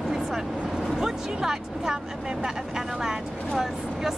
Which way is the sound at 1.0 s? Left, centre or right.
Centre.